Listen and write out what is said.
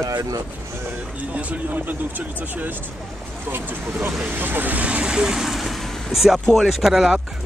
I jeżeli oni będą chcieli coś jeść, to gdzieś po drodze. You see a Polish Cadillac.